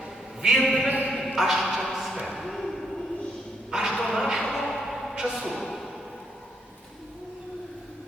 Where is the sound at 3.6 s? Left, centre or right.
Centre.